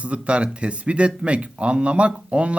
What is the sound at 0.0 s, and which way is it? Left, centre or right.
Speech, right.